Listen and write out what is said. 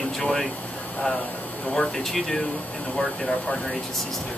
Enjoy the work that you do and the work that our partner agencies do.